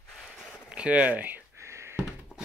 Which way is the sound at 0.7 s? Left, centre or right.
Centre.